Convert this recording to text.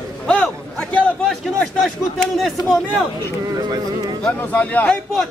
Oh, aquela voz que nós está escutando nesse momento é importante.